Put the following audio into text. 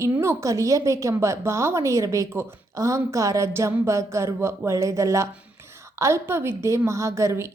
ಇನ್ನೂ ಕಲಿಯಬೇಕೆಂಬ ಭಾವನೆ ಇರಬೇಕು. ಅಹಂಕಾರ, ಜಂಬ, ಗರ್ವ ಒಳ್ಳೆಯದಲ್ಲ. ಅಲ್ಪವಿದ್ಯೆ ಮಹಾಗರ್ವಿ.